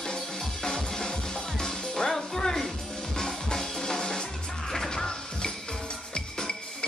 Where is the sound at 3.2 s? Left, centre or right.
Centre.